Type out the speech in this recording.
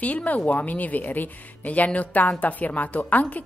Film Uomini Veri. Negli anni Ottanta ha firmato anche